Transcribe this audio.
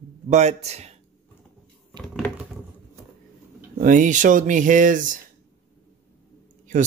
But when he showed me his, he was